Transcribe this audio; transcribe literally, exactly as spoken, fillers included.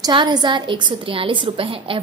चार हजार एक सौ तिरालीस रुपए है।